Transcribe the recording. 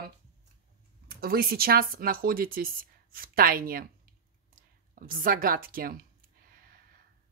Вы сейчас находитесь в тайне, в загадке.